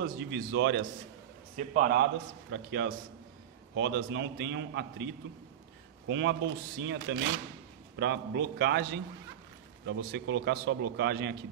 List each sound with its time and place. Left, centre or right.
0.0 s a man's voice: right
1.6 s a man's voice: right
2.5 s a man's voice: right